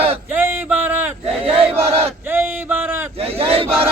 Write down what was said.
Jai Bharat, Jai Bharat, Jai Bharat, Jai Bharat.